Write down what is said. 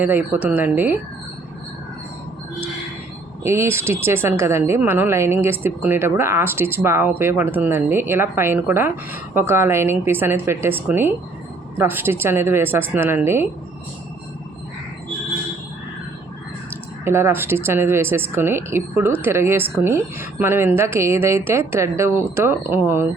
అయిపోతుందండి. ఈ స్టిచ్ చేశాను కదండి, మనం లైనింగ్ వేసి తిప్పుకునేటప్పుడు ఆ స్టిచ్ బాగా ఉపయోగపడుతుందండి. ఇలా పైన కూడా ఒక లైనింగ్ పీస్ అనేది పెట్టేసుకుని రఫ్ స్టిచ్ అనేది వేసేస్తున్నానండి. ఇలా రఫ్ స్టిచ్ అనేది వేసేసుకుని ఇప్పుడు తిరగేసుకుని మనం ఇందాక ఏదైతే థ్రెడ్తో